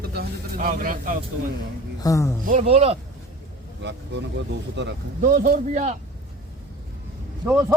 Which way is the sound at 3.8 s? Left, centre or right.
Right.